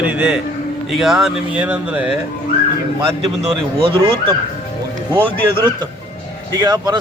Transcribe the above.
ಇದೆ. ಈಗ ನಿಮ್ಗೆ ಏನಂದ್ರೆ, ಈ ಮಾಧ್ಯಮದವ್ರಿಗೆ ಹೋದ್ರೂ ತಪ್ಪು, ಹೋಗದೆ ಇದ್ರೂ ತಪ್ಪು. ಈಗ.